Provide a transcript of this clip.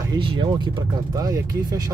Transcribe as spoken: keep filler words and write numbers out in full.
Região aqui pra cantar e aqui fechado.